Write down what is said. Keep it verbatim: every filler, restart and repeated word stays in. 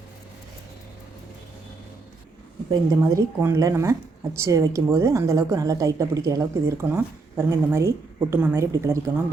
இப்போ இந்த மாதிரி கோனில் நம்ம அச்சு வைக்கும்போது அந்தளவுக்கு நல்லா டைட்டாக பிடிக்கிற அளவுக்கு இது இருக்கணும். பாருங்கள், இந்த மாதிரி ஒட்டுமா மாதிரி இப்படி கிளறிக்கணும்.